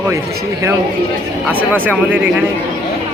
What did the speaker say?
হয়ে যাচ্ছি। এরকম আশেপাশে আমাদের এখানে।